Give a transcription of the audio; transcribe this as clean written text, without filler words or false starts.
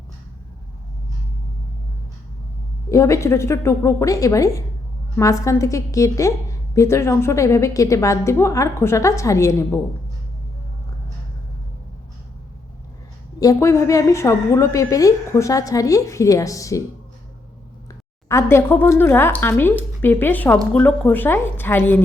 এভাবে ছোটো ছোটো টুকরো করে এবারে মাঝখান থেকে কেটে ভেতরের অংশটা এভাবে কেটে বাদ দেব আর খোসাটা ছাড়িয়ে নেব। একইভাবে আমি সবগুলো পেঁপেরই খোসা ছাড়িয়ে ফিরে আসছি। আর দেখো বন্ধুরা, আমি পেঁপে সবগুলো খোসায় ছাড়িয়ে।